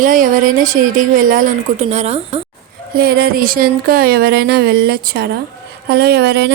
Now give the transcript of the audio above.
ఎవరైనా షిరిడీకి వెళ్ళాలనుకుంటున్నారా? లేదా రీసెంట్గా ఎవరైనా వెళ్ళొచ్చారా? అలా ఎవరైనా.